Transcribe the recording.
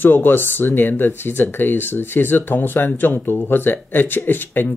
做过10年的急诊科医师，其实酮酸中毒或者 HHNK。